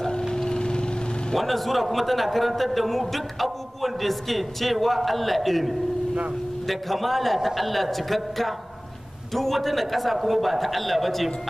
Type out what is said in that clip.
Wannan sura kuma tana karantar da mu duk abubuwan da suke cewa Allah ɗaya ne, da kamala ta Allah cikakka, duk wata naƙasa kuma ba ta Allah ba ce.